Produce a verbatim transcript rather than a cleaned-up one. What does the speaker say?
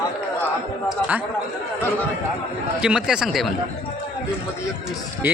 हा, किंमत काय सांगताय म्हणलं? किंमत एकवीस.